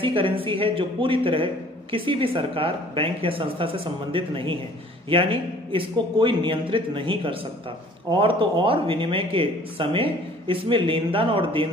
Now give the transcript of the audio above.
Currency है जो पूरी तरह किसी भी सरकार, बैंक या संस्था से संबंधित नहीं है, यानी इसको कोई नियंत्रित नहीं कर सकता। और तो और विनिमय के समय इसमें लेनदान और